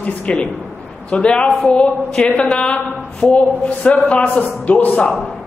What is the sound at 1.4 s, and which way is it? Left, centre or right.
Speech, centre.